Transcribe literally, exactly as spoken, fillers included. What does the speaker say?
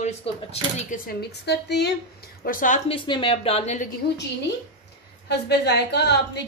और इसको अच्छे तरीके से मिक्स करते हैं। और साथ में इसमें मैं अब डालने लगी हूँ चीनी हस्ब ज़ायका। आपने।